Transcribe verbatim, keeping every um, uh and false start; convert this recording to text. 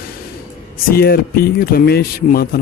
CRP Ramesh ಮಾತನಾಡಿದರು.